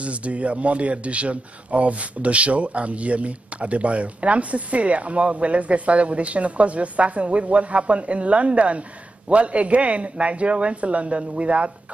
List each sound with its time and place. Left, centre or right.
0.0 s speech: right